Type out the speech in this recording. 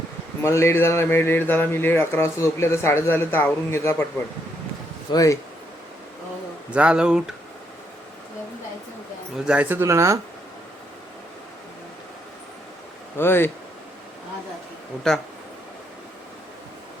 मला लेट झाला, me let झाला, मी लेट 11 वाजता झोपले, आता साडे झाले, तर आवरून घेता पटपट. होय. हो. जा आला, उठ. तुला पण जायचं उद्या. मग जायचं तुला ना? होय. हा, जाते. उठा.